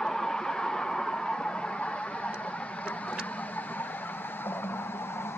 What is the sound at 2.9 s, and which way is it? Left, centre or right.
Vehicle, left.